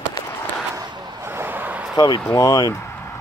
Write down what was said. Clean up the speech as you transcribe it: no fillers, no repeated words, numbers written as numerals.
It's probably blind.